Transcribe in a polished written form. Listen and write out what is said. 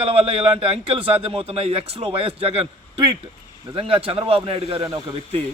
వల్ల ఇలాంటి అంకెలు సాధ్యమవుతున్నాయి. ఎక్స్లో వైఎస్ జగన్ ట్వీట్. నిజంగా చంద్రబాబు నాయుడు గారు అనే ఒక వ్యక్తి.